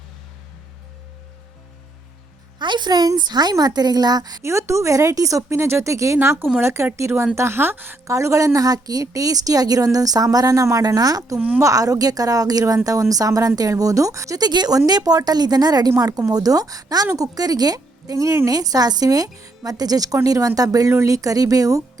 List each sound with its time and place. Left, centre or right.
2.6 s a woman's voice: right
4.4 s a woman's voice: right
6.1 s a woman's voice: right
8.0 s a woman's voice: right
11.3 s speech: centre
11.6 s a woman's voice: right
14.4 s a woman's voice: right